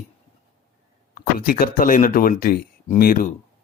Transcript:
కృతికర్తలైనటువంటి మీరు.